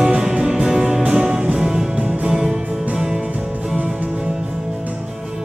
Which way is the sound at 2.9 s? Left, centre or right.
Centre.